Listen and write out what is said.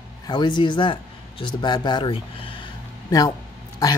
How easy is that? Just a bad battery. Now, I have